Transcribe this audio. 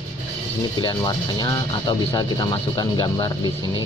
Di sini pilihan warnanya, atau bisa kita masukkan gambar di sini.